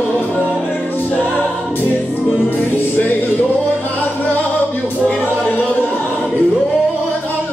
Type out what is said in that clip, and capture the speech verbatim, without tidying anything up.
Say, Lord, I love you. Anybody love him? Lord, I